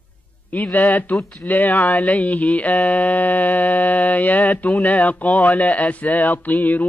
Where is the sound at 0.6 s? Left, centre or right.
Left.